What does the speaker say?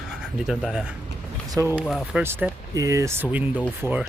Dito na tayo. So, first step is window 4.